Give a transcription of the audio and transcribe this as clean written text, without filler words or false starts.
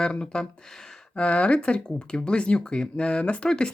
Перевернута. Рицарь кубків, близнюки. Настройтесь.